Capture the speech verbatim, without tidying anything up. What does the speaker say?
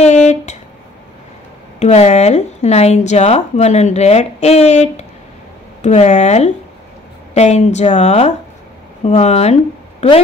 Eight. Twelve nine जा one hundred eight. Twelve ten जा one.